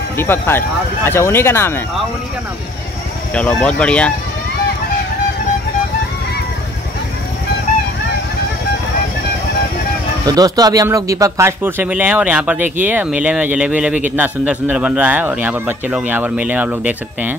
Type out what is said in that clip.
दीपक fast. अच्छा, उन्हीं का नाम है? हाँ, उन्हीं का नाम है। चलो बहुत बढ़िया। तो दोस्तों अभी हम लोग दीपक फास्ट फूड से मिले हैं और यहाँ पर देखिए मेले में जलेबी वलेबी कितना सुंदर सुंदर बन रहा है और यहाँ पर बच्चे लोग यहाँ पर मेले में आप लोग देख सकते हैं।